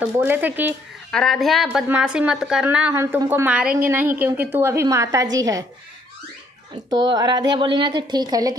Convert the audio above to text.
तो बोले थे कि आराध्या बदमाशी मत करना, हम तुमको मारेंगे नहीं क्योंकि तू अभी माता जी है। तो आराध्या बोली ना कि ठीक है, लेकिन।